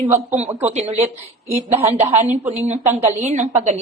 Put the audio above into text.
Huwag pong ikutin ulit. Dahan-dahanin po ninyong tanggalin ng pagganito.